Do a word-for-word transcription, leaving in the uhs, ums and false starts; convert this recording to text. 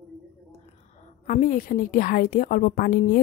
আমি এখানে একটি হাঁড়িতে অল্প পানি নিয়ে।